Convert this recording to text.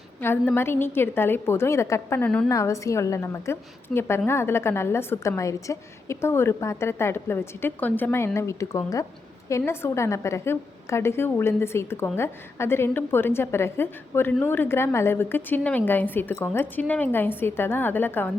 அந்த மாதிரி நீக்கி எடுத்தாலே போதும். இதை கட் பண்ணணும்னு அவசியம் இல்லை நமக்கு. இங்கே பாருங்கள், அதலக்காய் நல்லா சுத்தமாயிருச்சு. இப்போ ஒரு பாத்திரத்தை அடுப்பில் வச்சுட்டு கொஞ்சமாக எண்ணெய் விட்டுக்கோங்க. எண்ணெய் சூடான பிறகு கடுகு உளுந்து சேர்த்துக்கோங்க. அது ரெண்டும் பொரிஞ்ச பிறகு ஒரு 100 கிராம் அளவுக்கு சின்ன வெங்காயம் சேர்த்துக்கோங்க. சின்ன வெங்காயம் சேர்த்தா தான் அதலக்காய் வந்து